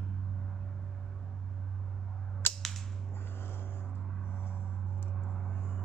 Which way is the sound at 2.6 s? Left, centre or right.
Centre.